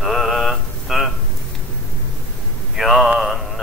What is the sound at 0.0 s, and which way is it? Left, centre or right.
Mantra, centre.